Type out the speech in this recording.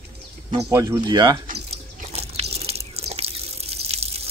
Não pode judiar.